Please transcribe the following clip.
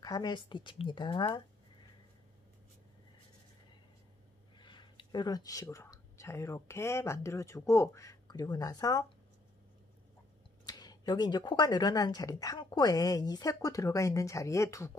카멜 스티치입니다. 이런 식으로 자, 이렇게 만들어주고, 그리고 나서 여기 이제 코가 늘어나는 자리, 한 코에 이 세 코 들어가 있는 자리에 두